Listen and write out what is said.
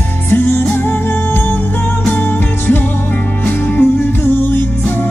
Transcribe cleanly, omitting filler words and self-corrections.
사랑한다 말해줘. 울고 있다.